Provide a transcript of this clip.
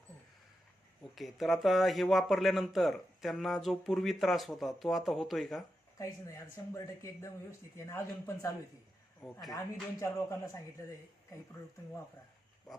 हो. ओके, तर आता हे वापरल्यानंतर त्यांना जो पूर्वी त्रास होता तो आता होतोय का? काहीच नाही, आता 100% एकदम व्यवस्थित आहे आणि अजून पण चालू आहे ते. आणि आम्ही दोन चार लोकांना सांगितलं आहे, काही प्रोडक्ट तुम्ही वापरा.